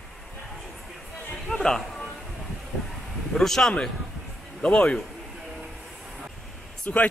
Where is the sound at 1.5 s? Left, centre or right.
Centre.